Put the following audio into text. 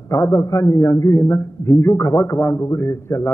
ད་དང་ས་གཉིས་ཡང་འཇུག་ཡིན་ན་རྗེས་འཇུག་ག་པར་ག་པར་འགྲོ་གི་རེད་ཟེར་ལབ།